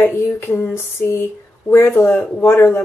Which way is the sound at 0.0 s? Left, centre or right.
Left.